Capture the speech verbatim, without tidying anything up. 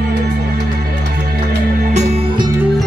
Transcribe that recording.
(no speech)